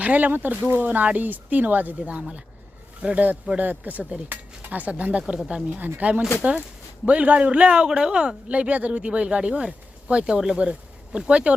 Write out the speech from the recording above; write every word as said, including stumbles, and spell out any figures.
भरायला मात्र दोन अडीच तीन वाजत येत आम्हाला, रडत पडत कसं तरी असा धंदा करतात आम्ही. आणि काय म्हणते तर बैलगाडीवर लय अवघड आहे हो, लय बेजार होती बैलगाडीवर. कोयत्यावरलं बरं, पण कोयत्यावर.